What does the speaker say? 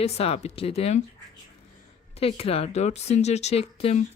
Sabitledim. Tekrar 4 zincir çektim.